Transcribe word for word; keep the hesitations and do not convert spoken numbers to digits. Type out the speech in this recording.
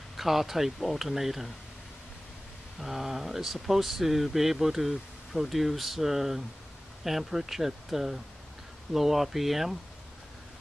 Car type alternator. Uh, it's supposed to be able to produce uh, amperage at uh, low R P M.